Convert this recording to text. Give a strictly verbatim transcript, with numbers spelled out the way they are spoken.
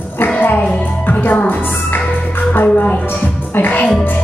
I play, I dance, I write, I paint.